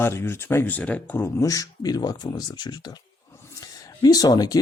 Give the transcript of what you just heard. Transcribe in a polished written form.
Yürütmek üzere kurulmuş bir vakfımızdır çocuklar. Bir sonraki.